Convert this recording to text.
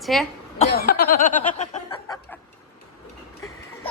છે.